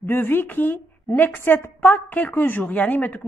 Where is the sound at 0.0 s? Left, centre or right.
Left.